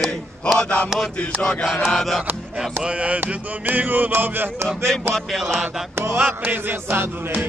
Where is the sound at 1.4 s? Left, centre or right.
Centre.